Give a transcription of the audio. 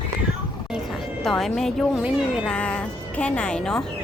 นี่ค่ะ ต่อให้แม่ยุ่งไม่มีเวลาแค่ไหนเนาะ